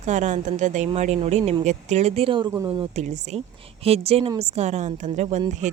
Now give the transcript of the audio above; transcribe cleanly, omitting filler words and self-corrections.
ನಮಸ್ಕಾರ ಅಂತಂದರೆ ದಯಮಾಡಿ ನೋಡಿ, ನಿಮಗೆ ತಿಳಿದಿರೋರ್ಗು ತಿಳಿಸಿ. ಹೆಜ್ಜೆ ನಮಸ್ಕಾರ ಅಂತಂದರೆ ಒಂದು.